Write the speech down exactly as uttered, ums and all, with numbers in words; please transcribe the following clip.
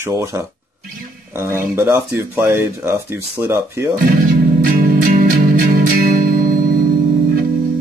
Shorter. Um, but after you've played, after you've slid up here,